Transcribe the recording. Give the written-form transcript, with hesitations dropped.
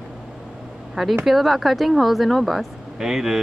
How do you feel about cutting holes in Obos? Hate it.